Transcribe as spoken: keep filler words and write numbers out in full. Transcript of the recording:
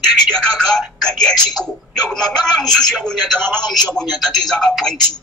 Dia kaka kadia tiko. Donc mabanga mosusu ya konyata, mabanga mosusu ya konyata te, ezaka pointi.